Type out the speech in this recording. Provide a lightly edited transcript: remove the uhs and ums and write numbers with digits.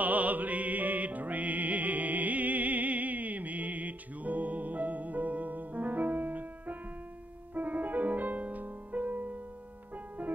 Lovely dreamy tune.